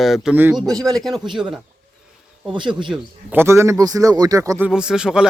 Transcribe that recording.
তুমি দুধ বেশি পেলে কেন খুশি হবে না? অবশ্যই খুশি হবে। কত জানি বলছিলে ওইটা, কত বলছিলে সকালে?